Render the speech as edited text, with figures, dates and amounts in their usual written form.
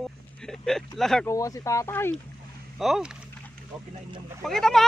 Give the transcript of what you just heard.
Nakakuha si tatay. Oh. Pakita mo.